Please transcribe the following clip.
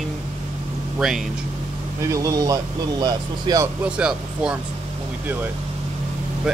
range, maybe a little less. We'll see how it performs when we do it. But